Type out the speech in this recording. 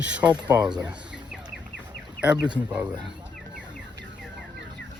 সব পাওয়া যায়, এভরিথিং পাওয়া যায়।